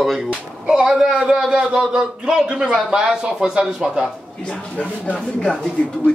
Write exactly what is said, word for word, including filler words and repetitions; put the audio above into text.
No, no, no, no, no, no. You don't give me my, my answer for inside this matter. Finger take dey do.